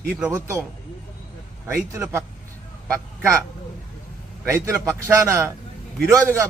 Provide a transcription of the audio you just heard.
ఈ ప్రభుత్వం రైతుల పక్షాన విరోధిగా.